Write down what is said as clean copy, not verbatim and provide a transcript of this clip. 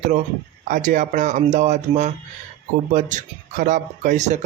મિત્રો, આજે આપણા અમદાવાદમાં ખૂબ જ ખરાબ કહી શકાય.